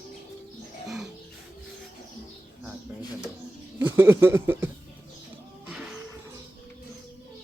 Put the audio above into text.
หากไปซั่น